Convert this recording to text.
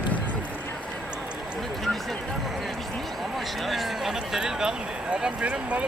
Bunu temizlediler ama biz niye? Ama şimdi işte kanıt delil kalmıyor. Adam benim malım.